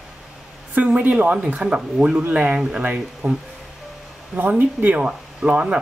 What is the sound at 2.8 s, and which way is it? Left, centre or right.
Speech, right.